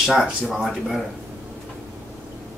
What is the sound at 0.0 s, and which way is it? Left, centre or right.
Speech, centre.